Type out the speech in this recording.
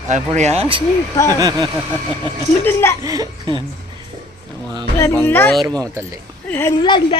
అప్పుడుయా? బంగారు మా తల్లి.